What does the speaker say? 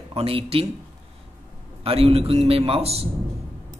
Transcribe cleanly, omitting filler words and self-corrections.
On 18. Are you looking my mouse?